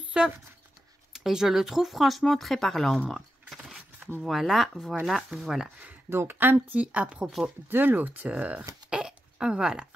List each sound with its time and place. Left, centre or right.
0.2 s speech: centre
3.1 s typing: centre
3.5 s keys jangling: centre
4.2 s speech: centre
6.0 s speech: right
6.8 s speech: right
7.7 s speech: right
8.9 s a sound: centre